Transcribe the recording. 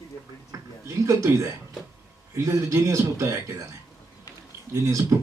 Link ಅಂತೂ ಇದೆ, ಇಲ್ಲದಿದ್ರೆ ಜೀನಿಯಸ್ ಮುತ್ತ ಯಾಕಿದ್ದಾನೆ? ಜೀನಿಯಸ್.